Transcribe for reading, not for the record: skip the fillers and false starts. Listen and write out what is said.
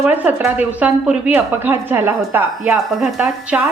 17 दिवसांपूर्वी अपघात झाला होता. या अपघातात 4